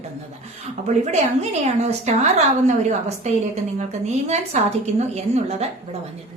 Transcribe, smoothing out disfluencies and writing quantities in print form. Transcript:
അപ്പോൾ ഇവിടെ അങ്ങനെയാണ് സ്റ്റാർ ആവുന്ന ഒരു അവസ്ഥയിലേക്ക് നിങ്ങൾക്ക് നീങ്ങാൻ സാധിക്കുന്നു എന്നുള്ളത് ഇവിടെ വന്നിട്ടുണ്ട്.